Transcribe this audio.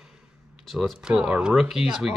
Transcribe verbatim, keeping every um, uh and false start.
So let's pull our rookies. We